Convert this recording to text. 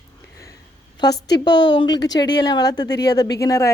first இப்போது உங்களுக்கு செடியெல்லாம் வளர்த்த தெரியாத பிகினராக